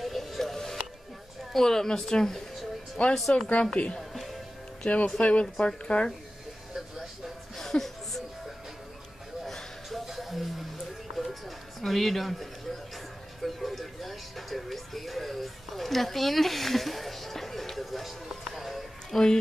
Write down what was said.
What up, mister? Why so grumpy? Do you have a fight with a parked car? What are you doing? Nothing. What are you